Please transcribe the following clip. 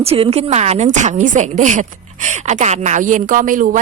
ชื้นขึ้นมาเนื่องจากมีแสงแดด อากาศหนาวเย็นก็ไม่รู้ว่า